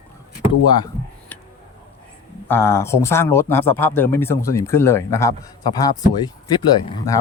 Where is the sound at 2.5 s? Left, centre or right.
Centre.